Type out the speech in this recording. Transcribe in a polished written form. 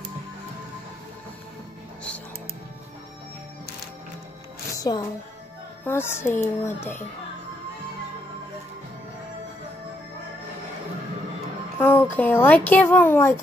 So, let's see what they. Okay, like give them like.